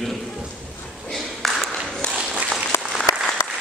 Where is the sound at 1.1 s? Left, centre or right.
Centre.